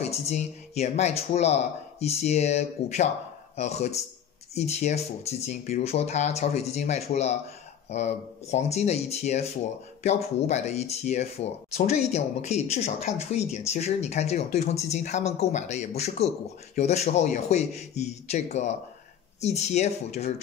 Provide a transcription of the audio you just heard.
基金也卖出了一些股票，和 ETF 基金，比如说它桥水基金卖出了黄金的 ETF、标普500的 ETF。从这一点我们可以至少看出一点，其实你看这种对冲基金，他们购买的也不是个股，有的时候也会以这个 ETF，就是。